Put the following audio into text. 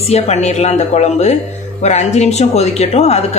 ஈஸியாக பண்ணிடலாம் அந்த குழம்பு. ஒரு 5 நிமிஷம் கொதிக்கட்டும். அதுக்கு.